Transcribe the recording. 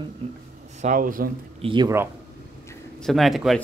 1000 euro. Цена этой квартиры.